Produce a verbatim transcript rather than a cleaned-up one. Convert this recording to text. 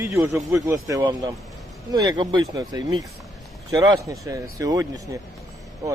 Відео, щоб викласти вам там. Ну, як обычно, цей мікс вчорашнє, ще, сьогоднішнє.